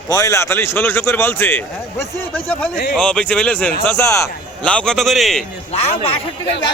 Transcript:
পয়লা, তাহলে 1600 করে বলছে। ও, বেঁচে ফেলেছেন। চাচা, লাউ কত করে?